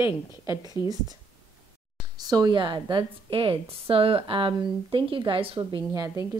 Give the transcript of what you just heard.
Think at least. So yeah, that's it. So thank you guys for being here. Thank you.